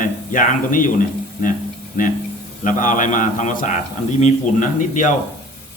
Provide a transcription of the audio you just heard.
ยางตรงนี้อยู่เนี่ย เราก็เอาอะไรมาทำความสะอาดอันที่มีฝุ่นนะนิดเดียว